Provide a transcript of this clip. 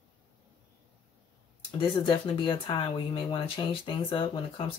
This will definitely be a time where you may want to change things up when it comes to